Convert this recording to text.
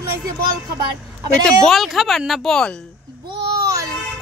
বল খাবার। এটা বল খাবার না বল? বল।